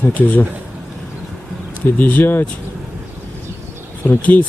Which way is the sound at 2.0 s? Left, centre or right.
Left.